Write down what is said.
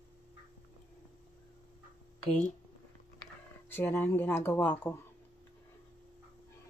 Okay? So, yan ang ginagawa ko.